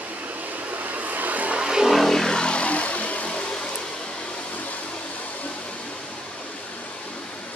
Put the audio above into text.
(no speech)